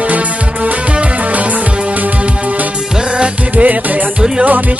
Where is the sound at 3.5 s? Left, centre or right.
Right.